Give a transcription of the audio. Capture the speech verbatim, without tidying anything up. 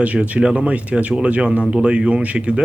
Cilalama ihtiyacı olacağından dolayı yoğun şekilde.